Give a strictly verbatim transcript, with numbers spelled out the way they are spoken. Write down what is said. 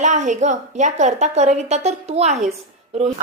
आहे ग, या करता करविता तर तू आहेस. रोहित.